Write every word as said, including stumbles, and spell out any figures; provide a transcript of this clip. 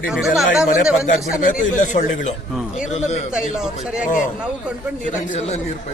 ನೀರೆಲ್ಲ ಈ ಮನೆ ಪಕ್ಕದಾಗ ಬಿಡ್ಬೇಕು, ಇಲ್ಲ ಸೊಳ್ಳೆಗಳು. ನೀರನ್ನು ಬಿಡ್ತಾ ಇಲ್ಲ ಅವ್ರು ಸರಿಯಾಗಿ. ನಾವು ಕೊಂಡ್ಕೊಂಡು ನೀರು ಹಾಕ್ಸ್ಕೊಳ್ಳೋದು.